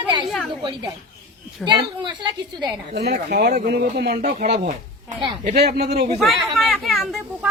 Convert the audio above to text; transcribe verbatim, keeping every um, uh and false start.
দেয়, সিদ্ধ করে দেয়, তেল মশলা কিছু দেয় না। তার মানে খাবারের গুণগত মানটাও খারাপ হয়। হ্যাঁ। এটাই আপনাদের অভিযোগ। পোকায়।